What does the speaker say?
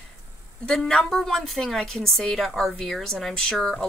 The number one thing I can say to RVers, and I'm sure a